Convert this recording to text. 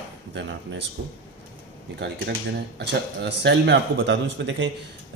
Then आपने इसको निकाल के रख देना है। अच्छा, सेल मैं आपको बता दूं, इसमें देखें।